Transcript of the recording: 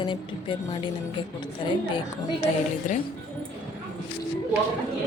Prepare ಮಾಡಿ ನಮಗೆ ಕೊಡ್ತಾರೆ ಬೇಕು ಅಂತ ಹೇಳಿದರೆ.